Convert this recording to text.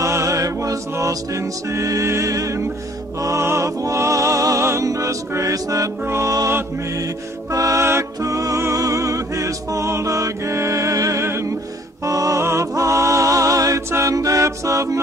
I was lost in sin, of wondrous grace that brought me back to his fold again, of heights and depths of